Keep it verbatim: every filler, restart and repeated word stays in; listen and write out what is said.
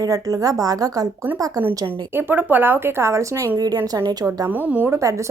బాగా కలుపుకుని పక్కనుంచండి. ఇప్పుడు పులావ్కి కావాల్సిన ఇంగ్రీడియంట్స్ అన్ని చూద్దాము. మూడు పెద్ద.